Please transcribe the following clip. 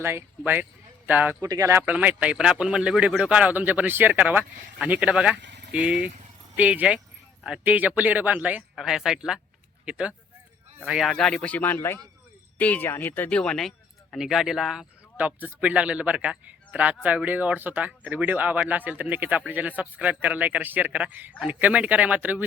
आहे बाहेर. तर कुठे गेला आपल्याला माहीत नाही, पण आपण म्हणलं व्हिडिओ व्हिडिओ काढावा, तुमच्यापर्यंत शेअर करावा. आणि इकडे बघा की तेज आहे, तेज पलीकडे बांधलाय ह्या साईडला, इथं ह्या गाडीपाशी बांधलाय तेज आणि इथं दिवाण आहे. आणि गाडीला टॉपचं स्पीड लागलेलं बरं का. तर आजचा व्हिडिओ आवडत होता, तर व्हिडिओ आवडला असेल तर नक्कीच आपल्या चॅनल सबस्क्राईब करा, लाईक करा, शेअर करा आणि कमेंट करा मात्र.